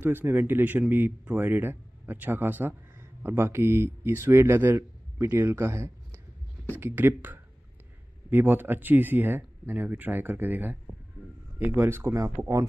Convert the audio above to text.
तो इसमें वेंटिलेशन भी प्रोवाइडेड है अच्छा खासा। और बाकी ये suede leather material का है। इसकी ग्रिप भी बहुत अच्छी सी है, मैंने अभी ट्राई करके देखा है। एक बार इसको मैं आपको ऑन।